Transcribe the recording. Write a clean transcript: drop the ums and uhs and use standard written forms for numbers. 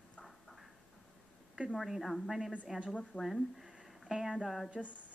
Good morning. My name is Angela Flynn, and just